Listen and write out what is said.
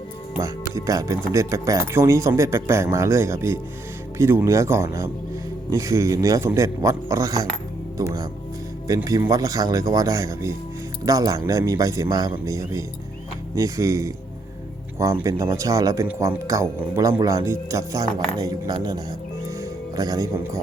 มาที่ 8 เป็นสมเด็จแปลกๆ ช่วงนี้สมเด็จแปลกๆมาเรื่อยครับพี่ พี่ดูเนื้อก่อนนะครับ นี่คือเนื้อสมเด็จวัดระฆังดูนะครับ เป็นพิมพ์วัดระฆังเลยก็ว่าได้ครับพี่ ด้านหลังเนี่ยมีใบเสมาแบบนี้ครับพี่ นี่คือ ความเป็นธรรมชาติและเป็นความเก่าของโบราณโบราณที่จัดสร้างไว้ในยุคนั้นนะครับ รายการนี้ผมขอ